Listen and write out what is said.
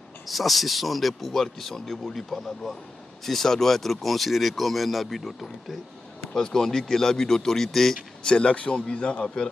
Ça, ce sont des pouvoirs qui sont dévolus par la loi. Si ça doit être considéré comme un abus d'autorité, parce qu'on dit que l'abus d'autorité, c'est l'action visant à faire